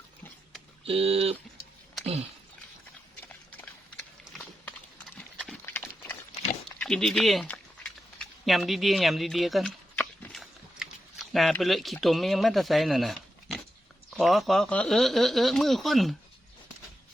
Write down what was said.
กินดีๆ ยำดีๆ ยำดีๆ กัน หน้าไปเลย ขี้ตมมันยังมาแต่ไสนั่นน่ะ ขอ ขอ ขอ เออ เออ เออ มือคน